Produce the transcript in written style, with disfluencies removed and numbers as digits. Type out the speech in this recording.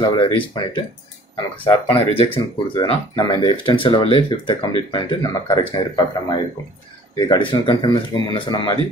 லெவலில் ரீச் பண்ணிட்டு நமக்கு ஷார்ப்பான ரிஜெக்ஷன் கொடுத்ததுன்னா நம்ம இந்த எக்ஸ்டென்ஷன் லெவல்லே ஃபிஃப்த்தை கம்ப்ளீட் பண்ணிட்டு நம்ம கரெக்ஷன் எதிர்பார்க்குற மாதிரி இருக்கும். இதுக்கு அடிஷனல் கன்ஃபர்மேஷனுக்கு முன்ன சொன்ன மாதிரி.